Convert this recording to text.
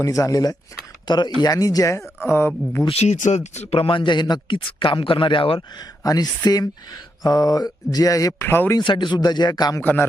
कंपनीचं आणलेलं आहे. तर यांनी जे आहे बुरशीचं प्रमाण जे आहे नक्कीच काम करणार यावर आणि सेम जे आहे फ्लॉवरिंगसाठी सुद्धा जे आहे काम करणार.